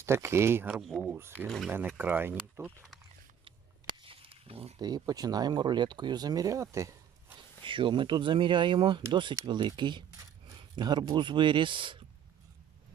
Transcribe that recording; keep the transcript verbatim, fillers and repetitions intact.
Такий гарбуз. Він у мене крайній тут. От, і починаємо рулеткою заміряти. Що ми тут заміряємо? Досить великий гарбуз виріс.